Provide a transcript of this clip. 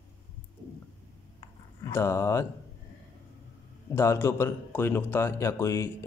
दाल, दाल के ऊपर कोई नुक्ता या कोई।